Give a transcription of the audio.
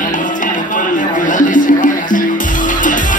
Bailando y se baila así.